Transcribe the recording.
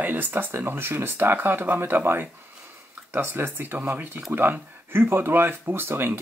Geil ist das denn? Noch eine schöne Star-Karte war mit dabei. Das lässt sich doch mal richtig gut an. Hyperdrive Boostering.